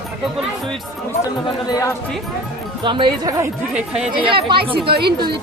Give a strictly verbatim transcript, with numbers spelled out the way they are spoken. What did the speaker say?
Gokul sweets মিষ্টান্ন ভান্ডারে আসছি। তো আমরা এই জায়গায় থেকে খাইয়ে যাই। পাইছি তো ইন্টু।